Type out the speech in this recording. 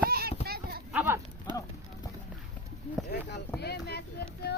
আবার।